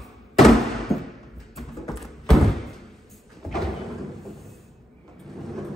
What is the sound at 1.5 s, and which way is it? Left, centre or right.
Music, centre.